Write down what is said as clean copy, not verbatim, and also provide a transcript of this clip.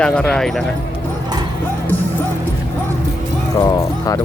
อย่างไรนะฮะ ก็พาทุก